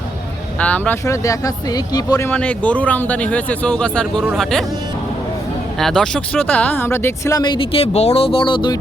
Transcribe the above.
আমরা আসলে দেখাচ্ছি কি পরিমাণে গরুর আমদানি হয়েছে চৌগাছার গরুর হাটে। দর্শক শ্রোতা, আমরা দেখছিলাম এইদিকে বড় বড় দুইটা।